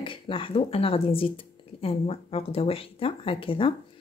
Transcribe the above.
لاحظوا أنا غادي نزيد الآن عقده واحدة هكذا.